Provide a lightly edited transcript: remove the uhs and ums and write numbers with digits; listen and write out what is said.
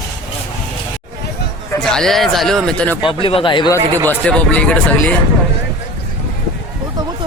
झालेलं आहे चालू मित्रांनो. पब्लिक बघा, हे बघा किती बसते पब्लिक इकडे सगळी.